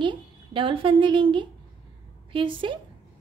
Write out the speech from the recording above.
Double फंदे लेंगे, फिर से।